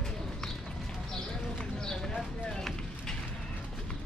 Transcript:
Hasta luego, señora, gracias.